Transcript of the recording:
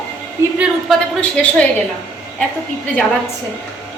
পিঁপড়ের উৎপাতে পুরো শেষ হয়ে গেলাম, এত পিঁপড়ে জ্বালাচ্ছে।